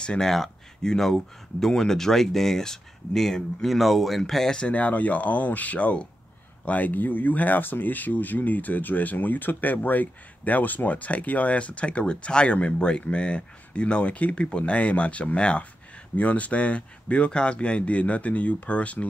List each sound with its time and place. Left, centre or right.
0.2 s speech: centre
4.6 s speech: left